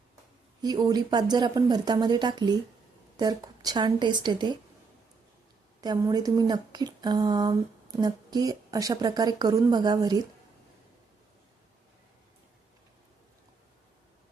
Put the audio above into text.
ही ओली पात जर आपण भरतामध्ये टाकली तर खूप छान टेस्ट येते, त्यामुळे तुम्ही नक्की अशा प्रकारे करून बघा भरीत.